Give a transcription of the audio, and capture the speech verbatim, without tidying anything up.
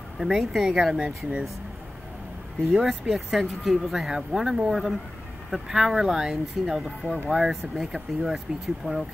The main thing I gotta mention is the U S B extension cables I have, one or more of them, the power lines, you know, the four wires that make up the U S B two point oh.